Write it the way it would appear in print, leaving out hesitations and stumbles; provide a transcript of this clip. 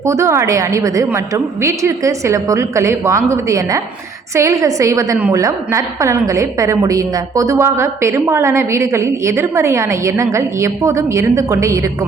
புது ஆடை அணிவது மற்றும் வீட்டிற்கு சில பொருட்களை வாங்குவது என செயல்கள் செய்வதன் மூலம் நற்பலன்களை பெற முடியுங்க. பொதுவாக பெரும்பாலான வீடுகளில் எதிர்மறையான எண்ணங்கள் எப்போதும் இருந்து கொண்டே இருக்கும்.